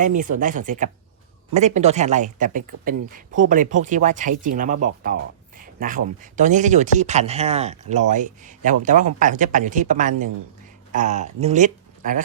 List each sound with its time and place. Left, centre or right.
0.0 s speech: right
5.5 s a sound: right
6.3 s speech: right